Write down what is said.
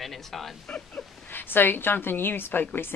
It's fine. So, Jonathan, you spoke recently.